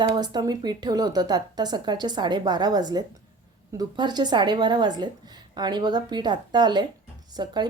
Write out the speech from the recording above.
10 वाजता मी पीठ ठेवलं होतं, तर आत्ता सकाळचे 12:30 वाजलेत, दुपारचे 12:30 वाजलेत आणि बघा पीठ आत्ता आलं आहे. सकाळी.